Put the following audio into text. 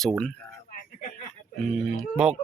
0 บอก